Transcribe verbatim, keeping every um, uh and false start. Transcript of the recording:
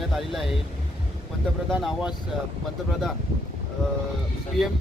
आलेला आहे. पंतप्रधान आवास, पंतप्रधान पी एम.